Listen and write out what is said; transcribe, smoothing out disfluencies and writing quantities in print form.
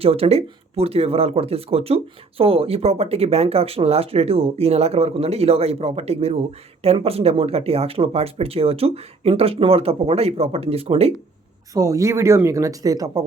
చేయవచ్చండి. పూర్తి వివరాలు కూడా తెలుసుకోవచ్చు. సో ఈ ప్రాపర్టీకి bank auction last date ఈ నెలాఖరు వరకు ఉందండి. ఈలోగా ఈ ప్రాపర్టీకి మీరు 10% అమౌంట్ కట్టి ఆక్షన్లో పార్టిసిపేట్ చేయవచ్చు. ఇంట్రెస్ట్ ఉన్న వాళ్ళు తప్పకుండా ఈ ప్రాపర్టీని తీసుకోండి. సో ఈ వీడియో మీకు నచ్చితే తప్పకుండా.